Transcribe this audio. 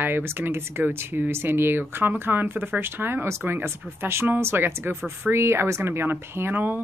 I was going to get to go to San Diego Comic-Con for the first time. I was going as a professional, so I got to go for free. I was going to be on a panel.